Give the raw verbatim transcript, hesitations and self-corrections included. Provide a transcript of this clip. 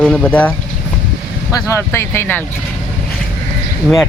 ને બધા. બસ વળતઈ થઈને આવજો. મેં.